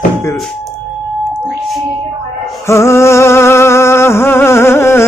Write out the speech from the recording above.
फिर हाँ।